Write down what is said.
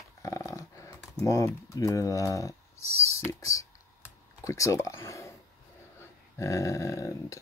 Mobula 6 Quicksilver. And